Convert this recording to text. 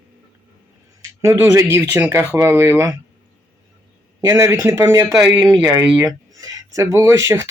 Ну, дуже дівчинка хвалила. Я навіть не пам'ятаю ім'я її. Це було ще хто.